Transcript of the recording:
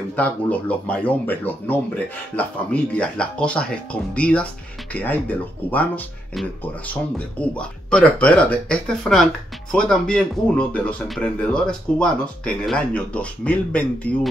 Tentáculos, los mayombes, los nombres, las familias, las cosas escondidas que hay de los cubanos en el corazón de Cuba. Pero espérate, este Frank fue también uno de los emprendedores cubanos que en el año 2021